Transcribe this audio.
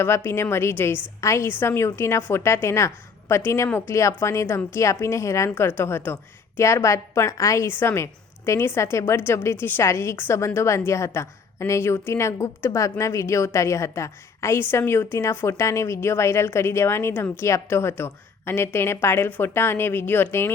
દવા પીને મરી જઈશ. આ ઈસમ યુવતીના ફોટા તેના પતિને મોકલી આપવાની ધમકી આપીને હેરાન કરતો હતો. ત્યારબાદ પણ આ ઈસમે તેની સાથે બળજબરીથી શારીરિક સંબંધો બાંધ્યા હતા અને યુવતીના ગુપ્ત ભાગના વીડિયો ઉતાર્યા હતા. આ ઈસમ યુવતીના ફોટા અને વીડિયો વાયરલ કરી દેવાની ધમકી આપતો હતો અને તેણે પાડેલ ફોટા અને વીડિયો તેણી.